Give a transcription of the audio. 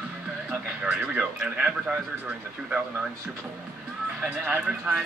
Okay. All right, here we go. An advertiser during the 2009 Super Bowl. An advertiser.